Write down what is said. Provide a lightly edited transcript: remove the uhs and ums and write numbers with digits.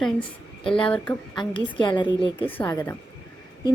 Friends, എല്ലാവർക്കും അങ്കീസ് ഗാലറിയിലേക്ക് സ്വാഗതം.